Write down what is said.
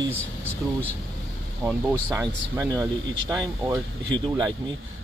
These screws on both sides manually each time, or you do like me,